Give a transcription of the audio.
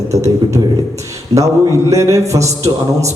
ಅಂತ ದಯವಿಟ್ಟು ಹೇಳಿ. ನಾವು ಇಲ್ಲೇನೆ ಫಸ್ಟ್ ಅನೌನ್ಸ್.